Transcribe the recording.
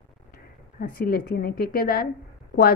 Así les tiene que quedar.